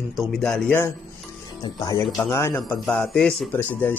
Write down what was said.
Gintong medalya. Nagpahayag pa nga ng pagbati si Presidential